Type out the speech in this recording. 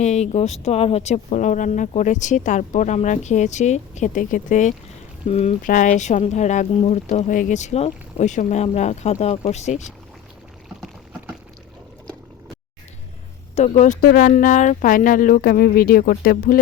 এই গোস্ত আর হচ্ছে পোলাও রান্না করেছি, তারপর আমরা খেয়েছি। খেতে খেতে প্রায় সন্ধ্যার আগ মুহূর্ত হয়ে গেছিলো, ওই সময় আমরা খাওয়া দাওয়া করছি। তো গোস্ত রান্নার ফাইনাল লুক আমি ভিডিও করতে ভুলে